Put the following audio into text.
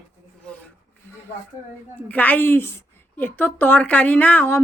Guys, এ তো তরকারি না।